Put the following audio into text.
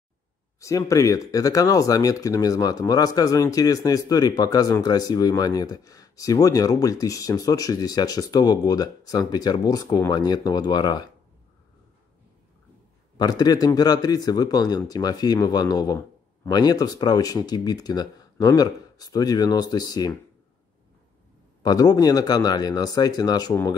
Всем привет! Это канал Заметки нумизмата. Мы рассказываем интересные истории, показываем красивые монеты. Сегодня рубль 1766 года Санкт-Петербургского монетного двора. Портрет императрицы выполнен Тимофеем Ивановым. Монета в справочнике Биткина, номер 197. Подробнее на канале, на сайте нашего магазина.